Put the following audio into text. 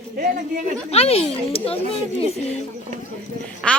আমি।